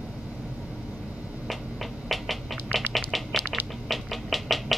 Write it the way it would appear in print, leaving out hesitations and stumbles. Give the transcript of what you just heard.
(no speech)